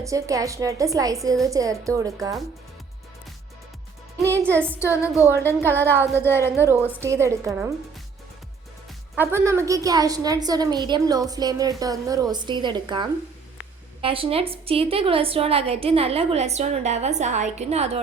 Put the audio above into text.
Cashew nut slice ചെയ്ത് ചേർത്ത് കൊടുക്കാം. ഇനി ജസ്റ്റ് ഒന്ന് ഗോൾഡൻ കളർ ആവുന്നത് വരെ ഒന്ന് റോസ്റ്റ് ചെയ്തെടുക്കണം. അപ്പം നമുക്ക് ഈ കാഷ്നട്ട്സ് ഒരു മീഡിയം ലോ ഫ്ലെയിമിലിട്ട് ഒന്ന് റോസ്റ്റ് ചെയ്തെടുക്കാം. കാഷ്നട്ട്സ് ചീത്ത കൊളസ്ട്രോൾ അകറ്റി നല്ല കൊളസ്ട്രോൾ ഉണ്ടാവാൻ സഹായിക്കുന്നു.